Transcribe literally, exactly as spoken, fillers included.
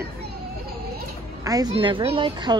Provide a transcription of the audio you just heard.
I've never liked how